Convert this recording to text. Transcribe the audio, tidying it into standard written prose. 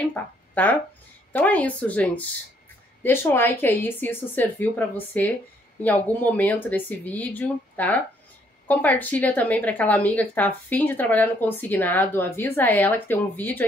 Limpar, tá? Então é isso, gente. Deixa um like aí se isso serviu pra você em algum momento desse vídeo, tá? Compartilha também pra aquela amiga que tá afim de trabalhar no consignado, avisa ela que tem um vídeo.